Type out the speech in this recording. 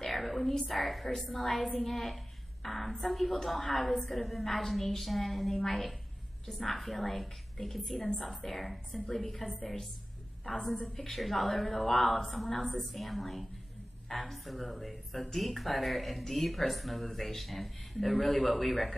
There. But when you start personalizing it, some people don't have as good of imagination, and they might just not feel like they could see themselves there simply because there's thousands of pictures all over the wall of someone else's family. Absolutely. So declutter and depersonalization are really what we recommend.